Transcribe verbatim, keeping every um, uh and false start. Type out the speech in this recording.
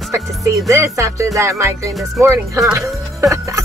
Expect to see this after that migraine this morning, huh?